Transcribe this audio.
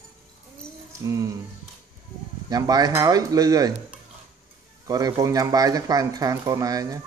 ញ៉ាំបាយហើយលឺហើយគាត់កំពុងញ៉ាំបាយចឹងខ្លាចមិនខានកូនឯង។